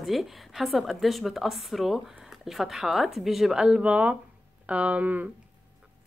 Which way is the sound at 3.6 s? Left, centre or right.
Right.